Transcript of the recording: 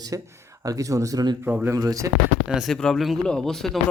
আর কিছু অনুশীলনীর প্রবলেম রয়েছে। সেই প্রবলেমগুলো অবশ্যই তোমরা।